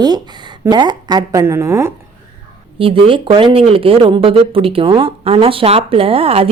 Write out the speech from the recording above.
Add பண்ணணும். இது குழந்தைங்களுக்கு ரொம்பவே பிடிக்கும். ஆனால் ஷாப்பில்.